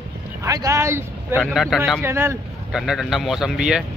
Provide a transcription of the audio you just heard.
Hi guys, ठंडा ठंडा ठंडा ठंडा मौसम भी है।